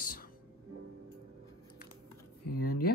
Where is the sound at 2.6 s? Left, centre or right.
Left.